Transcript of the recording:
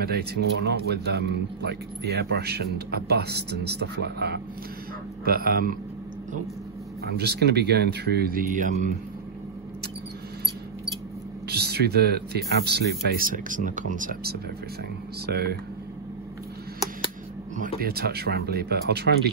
Intimidating or whatnot with like the airbrush and a bust and stuff like that. But I'm just going to be going through the just through the absolute basics and the concepts of everything. So might be a touch rambly, but I'll try and be